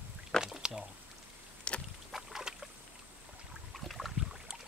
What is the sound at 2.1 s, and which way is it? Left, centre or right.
Boat, centre.